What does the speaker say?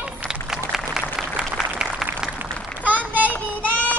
サンベイビーです。